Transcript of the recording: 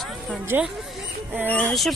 Önce. Şu.